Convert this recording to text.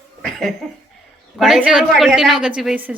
ಕೊಡಜ್ಜಿ, ಒತ್ತು ಕೊಡ್ತೀನಿ ಹೋಗಜ್ಜಿ ಬೈಸಜ್ಜಿ.